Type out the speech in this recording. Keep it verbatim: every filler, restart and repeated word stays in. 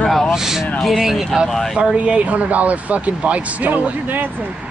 About getting a thirty-eight hundred dollar fucking bike stolen. You know what your dad said?